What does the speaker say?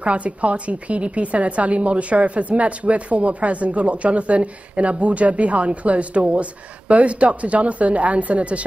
Democratic Party PDP Senator Ali Modu Sheriff has met with former President Goodluck Jonathan in Abuja behind closed doors. Both Dr. Jonathan and Senator